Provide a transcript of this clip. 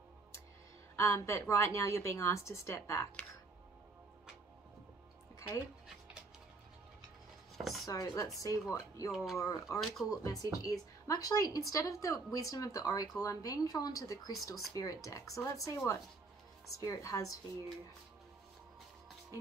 But right now you're being asked to step back. Okay. So let's see what your oracle message is. I'm actually, instead of the wisdom of the oracle, I'm being drawn to the Crystal Spirit deck. So let's see what Spirit has for you.